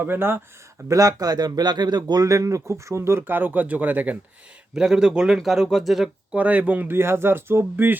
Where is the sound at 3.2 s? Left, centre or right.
Right.